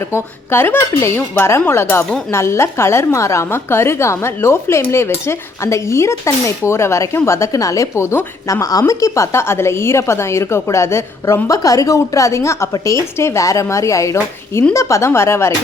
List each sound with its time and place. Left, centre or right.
0.1 s a woman's voice: left
8.9 s a woman's voice: left
11.4 s a woman's voice: left